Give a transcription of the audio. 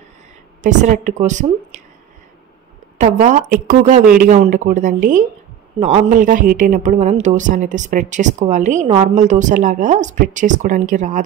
పెసరట్టు కోసం తవ్వ ఎక్కువగా వేడిగా ఉండకూడదండి. నార్మల్గా హీట్ అయినప్పుడు మనం దోశ అనేది స్ప్రెడ్ చేసుకోవాలి. నార్మల్ దోశలాగా స్ప్రెడ్ చేసుకోవడానికి రాదు.